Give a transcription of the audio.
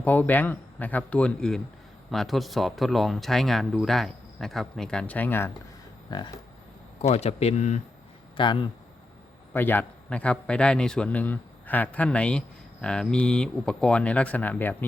Power Bank นะครับตัวอื่นๆมาทดสอบทดลองใช้งานดูได้นะครับในการใช้งาน นะ ก็จะเป็นการ ประหยัดนะครับไปได้ในส่วนหนึ่งหากท่านไหน มีอุปกรณ์ในลักษณะแบบนี้